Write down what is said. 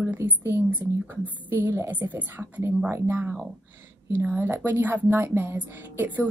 Of these things and you can feel it as if it's happening right now. You know, like when you have nightmares, it feels